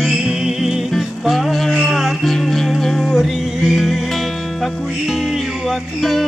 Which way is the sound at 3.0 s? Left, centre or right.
Centre.